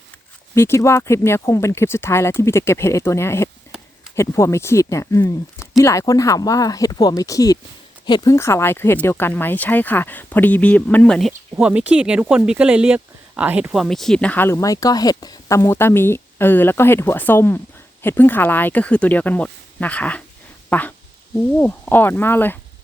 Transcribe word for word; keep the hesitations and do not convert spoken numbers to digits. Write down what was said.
บีคิดว่าคลิปเนี้ยคงเป็นคลิปสุดท้ายแล้วที่บีจะเก็บเห็ดไอตัวเนี้ยเห็ด เห็ดหัวไม้ขีดเนี่ยอืมมีหลายคนถามว่าเห็ดหัวไม้ขีด เห็ดผึ้งขาลายคือเห็ดเดียวกันไหมใช่ค่ะ พอดีบีมันเหมือนเห็ดหัวไม้ขีดไงทุกคนบีก็เลยเรียกอ่าเห็ดหัวไม้ขีดนะคะ หรือไม่ก็เห็ดตะมูตะมิเออแล้วก็เห็ดหัวส้ม เห็ดผึ้งขาลายก็คือตัวเดียวกันหมดนะคะปะอู้อ่อนมากเลย